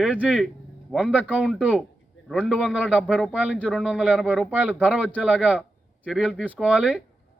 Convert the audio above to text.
KG 100 count 270 రూపాయల నుంచి 280 రూపాయలు ధర వచ్చేలాగా చర్యలు తీసుకోవాలి.